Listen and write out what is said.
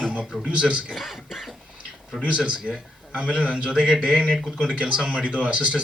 ನಮ್ಮ ಪ್ರೊಡ್ಯೂಸರ್ಸ್ಗೆ, ಆಮೇಲೆ ನನ್ನ ಜೊತೆಗೆ ಡೇ ನೈಟ್ ಕೂತ್ಕೊಂಡು ಕೆಲಸ ಮಾಡಿದ್ದು ಅಸಿಸ್ಟೆಂಟ್.